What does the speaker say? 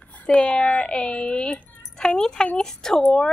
They're a tiny, tiny store.